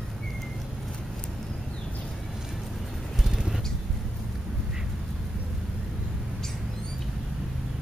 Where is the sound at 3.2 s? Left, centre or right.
Centre.